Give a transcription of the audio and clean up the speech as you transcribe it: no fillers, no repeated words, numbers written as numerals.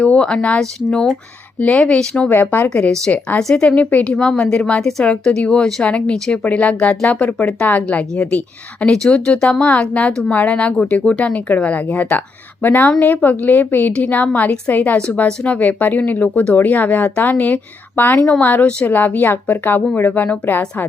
અનાજનો લે વેચનો વેપાર કરે છે. આજે તેમની પેઢીમાં મંદિરમાંથી સળગતો દીવો અચાનક નીચે પડેલા ગાદલા પર પડતા આગ લાગી હતી અને જોત જોતામાં આગના ધુમાડાના ગોટે ગોટા નીકળવા લાગ્યા હતા. બનાવને પગલે પેઢીના માલિક સહિત આજુબાજુના વેપારીઓ અને લોકો દોડી આવ્યા હતા અને પાણીનો મારો ચલાવી આગ પર કાબૂ મેળવવાનો પ્રયાસ હાથ